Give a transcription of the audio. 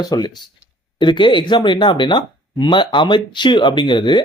சொல்லு. இதுக்கு எக்ஸாம்பிள் என்ன அப்படின்னா அமைச்சு அப்படிங்கிறது.